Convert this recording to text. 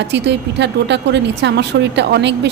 চিতই পিঠা ডোটা করে নিচ্ছে। আমার শরীরটা অনেক বেশি।